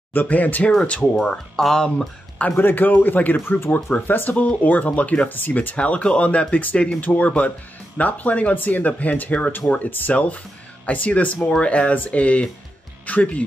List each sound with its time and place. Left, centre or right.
0.1 s speech: left
0.7 s speech: centre
2.5 s a man's voice: left
3.3 s speech: left